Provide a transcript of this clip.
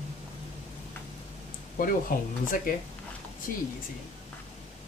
哇！呢個紅色嘅，黐線。